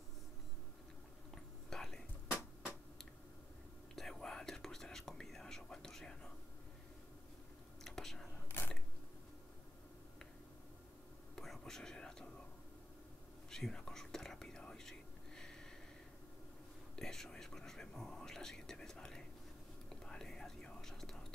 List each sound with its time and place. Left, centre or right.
1.3 s whispering: centre
3.9 s whispering: centre
7.8 s whispering: centre
8.5 s a sound: left
11.3 s whispering: centre
13.5 s whispering: centre
16.9 s whispering: centre